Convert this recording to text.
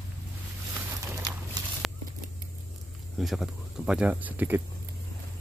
Ini sahabatku, tempatnya sedikit.